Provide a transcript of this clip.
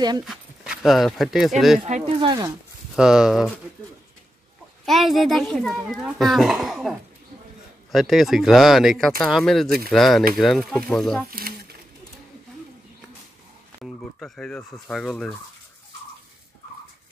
হ্যাঁ, ফাইটে গেছে রে। ফাইটে জায়গা। হ্যাঁ, এই যে দেখেন, ফাইটে গেছে। ঘ্রাণ, এই কাঁচা আমের যে ঘ্রাণ, এই ঘ্রাণ খুব মজা। ভুট্টা খাইতেছে ছাগলে।